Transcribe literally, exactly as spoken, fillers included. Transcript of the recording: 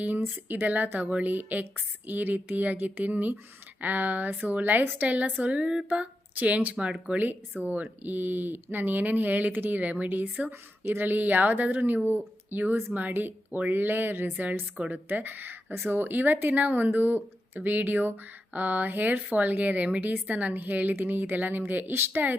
Beans ಇದೆಲ್ಲ ತಗೊಳ್ಳಿ, eggs ಈ ರೀತಿಯಾಗಿ ತಿನ್ನಿ. ಸೊ ಲೈಫ್ ಸ್ಟೈಲ್ನ ಸ್ವಲ್ಪ ಚೇಂಜ್ ಮಾಡ್ಕೊಳ್ಳಿ. ಸೊ ಈ ನಾನು ಏನೇನು ಹೇಳಿದ್ದೀನಿ ರೆಮಿಡೀಸು, ಇದರಲ್ಲಿ ಯಾವುದಾದ್ರೂ ನೀವು ಯೂಸ್ ಮಾಡಿ, ಒಳ್ಳೆ ರಿಸಲ್ಟ್ಸ್ ಕೊಡುತ್ತೆ. ಸೊ ಇವತ್ತಿನ ಒಂದು ವಿಡಿಯೋ ಹೇರ್ ಫಾಲ್ಗೆ ರೆಮಿಡೀಸ್ನ ನಾನು ಹೇಳಿದ್ದೀನಿ. ಇದೆಲ್ಲ ನಿಮಗೆ ಇಷ್ಟ ಆಯಿತು.